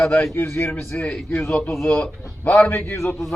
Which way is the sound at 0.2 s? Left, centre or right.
Left.